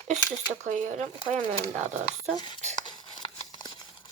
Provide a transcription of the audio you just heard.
Üst üste koyuyorum. Koyamıyorum daha doğrusu.